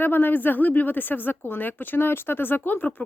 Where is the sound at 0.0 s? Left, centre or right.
Left.